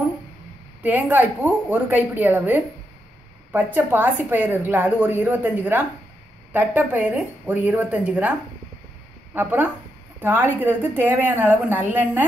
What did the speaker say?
தேங்காய் பூ ஒரு கைப்பிடி அளவு, பச்சை பாசி பயிறு இருக்குல்ல அது ஒரு 25 கிராம், தட்டைப்பயிறு ஒரு 25 கிராம். அப்புறம் தாளிக்கிறதுக்கு தேவையான அளவு நல்லெண்ணெய்.